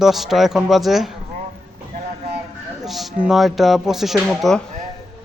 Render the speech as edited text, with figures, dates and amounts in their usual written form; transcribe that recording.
10টা, এখন বাজে 9টা 25-এর মতো।